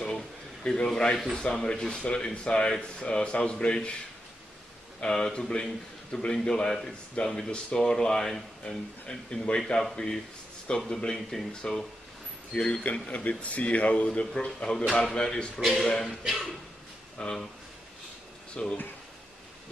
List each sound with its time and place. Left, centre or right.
0.7 s speech: centre
5.1 s speech: centre
11.1 s speech: centre
13.1 s speech: left
15.6 s speech: centre
17.2 s speech: centre
18.5 s speech: centre